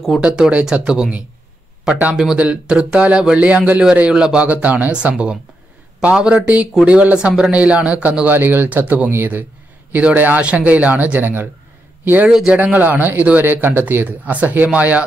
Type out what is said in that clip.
കൂട്ടത്തോടെ ചത്തുപൊങ്ങി. പട്ടാമ്പി മുതൽ തൃത്താല വെള്ളിയാങ്കല്ല് വരെയുള്ള ഭാഗത്താണ് സംഭവം. പാവറട്ടി കുടിവെള്ള സംഭരണിയിലാണ് കന്നുകാലികൾ ചത്തുപൊങ്ങിയത്. ഇതോടെ ആശങ്കയിലാണ് ജനങ്ങൾ. 7 ജഡങ്ങളാണ് ഇതുവരെ കണ്ടെത്തിയത്. അസഹ്യമായ